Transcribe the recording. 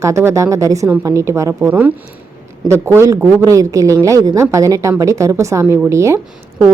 கதவை தாங்க தரிசனம் பண்ணிட்டு வர போகிறோம். இந்த கோயில் கோபுரம் இருக்குது இல்லைங்களா, இதுதான் 18ஆம் படி கருப்பசாமியுடைய.